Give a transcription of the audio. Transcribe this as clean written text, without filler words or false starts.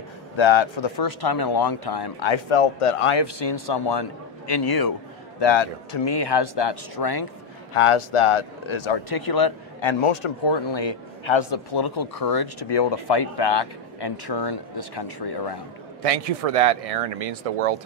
That for the first time in a long time, I felt that I have seen someone in you that to me has that strength, is articulate, and most importantly, has the political courage to be able to fight back and turn this country around. Thank you for that, Aaron. It means the world.